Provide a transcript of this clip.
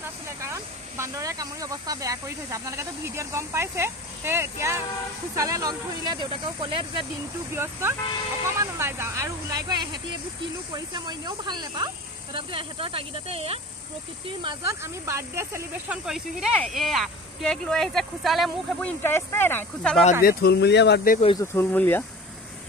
আছিলে, কাৰণ বান্দৰে কামুৰি অৱস্থা বেয়া কৰি থৈছে। আপোনালোকেতো ভিডিঅ'ত গম পাইছে। সেই এতিয়া খুচালে লগ ধৰিলে, দেউতাকেও ক'লে যে দিনটো ব্যস্ত, অকণমান ওলাই যাওঁ। আৰু ওলাই গৈ এহেঁতি এইবোৰ কিনো কৰিছে মই এনেও ভাল নাপাওঁ, তথাপিতো এহেঁতৰ তাগিদাতে এয়া প্ৰকৃতিৰ মাজত আমি বাৰ্থডে চেলিব্ৰেশ্যন কৰিছোহি দেই। এয়া কেক লৈ আহিছে খুচালে, মোক সেইবোৰ ইণ্টাৰেষ্টেই নাই খুচালৰ। বাৰ্থডে থুলমূলীয়া বাৰ্থডে কৰিছো, থুলমূলীয়া।